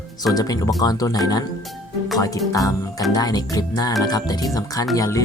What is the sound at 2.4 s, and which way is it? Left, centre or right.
Speech, centre.